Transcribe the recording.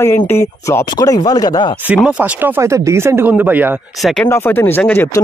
ఏంటి, ఫ్లాప్స్ కూడా ఇవ్వాలి కదా. Cinema first half అయితే డీసెంట్ గా ఉంది భయ్యా. సెకండ్ హాఫ్ అయితే నిజంగా చెప్తున్నా.